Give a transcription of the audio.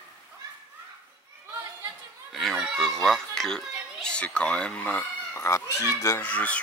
Et on peut voir que c'est quand même rapide. Je suis